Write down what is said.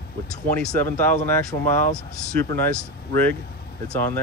With 27,000 actual miles, super nice rig. It's on there.